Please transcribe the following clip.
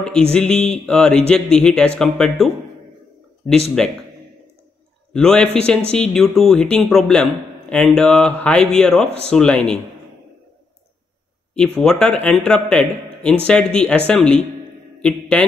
Easily reject the heat as compared to disc brake. Low efficiency due to heating problem and high wear of shoe lining. If water entrapped inside the assembly, it